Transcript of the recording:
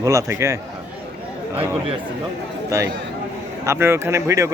ভোলা থেকে? তাই আপনার ওখানে ভিডিও।